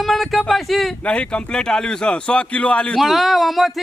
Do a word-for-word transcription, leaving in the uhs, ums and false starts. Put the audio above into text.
મને કે પાછી. નહીં, કમ્પ્લીટ આલ્યું છે, સો કિલો આલ્યું. ભણા આમાંથી.